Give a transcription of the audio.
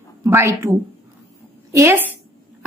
by 2 S.